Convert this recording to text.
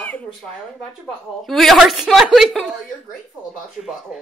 And we're smiling about your butthole. We are smiling. Well, you're grateful about your butthole.